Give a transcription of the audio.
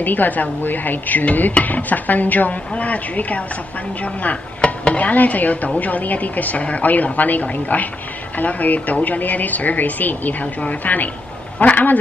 呢個就會係煮十分鐘。好啦，煮夠十分鐘啦，而家咧就要倒咗呢一啲嘅水去，我要留翻呢個應該係咯，去倒咗呢一啲水去先，然後再翻嚟。好啦，啱啱就。